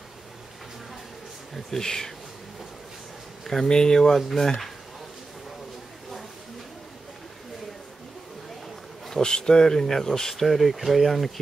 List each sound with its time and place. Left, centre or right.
1.8 s speech: centre
3.6 s speech: left
9.1 s speech: left
10.4 s speech: centre